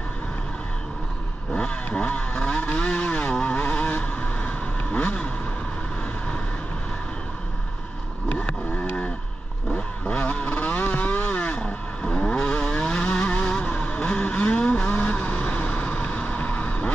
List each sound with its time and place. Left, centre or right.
1.5 s vehicle: centre
8.3 s vehicle: left